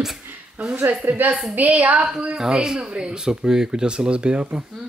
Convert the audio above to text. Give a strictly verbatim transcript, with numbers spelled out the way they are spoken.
Amuș, trebuia să bei apă, vrei, nu vrei. Să o pui cu să las bei apă?